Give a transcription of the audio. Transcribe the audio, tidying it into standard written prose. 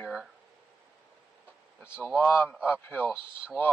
Here. It's a long uphill slog.